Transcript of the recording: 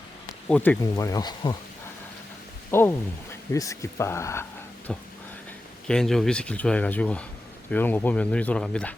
어때 궁금하네요. 어우, 위스키 바. 또 개인적으로 위스키를 좋아해가지고 이런 거 보면 눈이 돌아갑니다.